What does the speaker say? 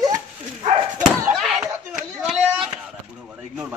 बुढो भएर इग्नोर।